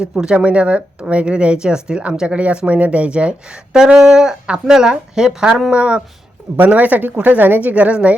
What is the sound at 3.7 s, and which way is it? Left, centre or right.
A woman's voice, centre.